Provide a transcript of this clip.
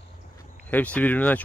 Hepsi birbirinden çok.